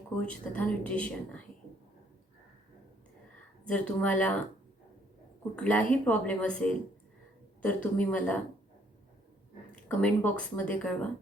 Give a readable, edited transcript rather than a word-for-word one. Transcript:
Coach तथा nutrition आहे. जर तुम्हाला कुठलाही प्रॉब्लेम असेल तर तुम्ही मला कमेंट बॉक्समध्ये कळवा.